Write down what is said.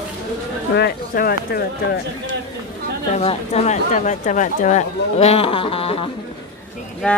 Coba, coba, coba, coba. Coba, coba, coba, coba, coba. Wah.